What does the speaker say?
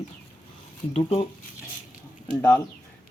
দুটো ডাল।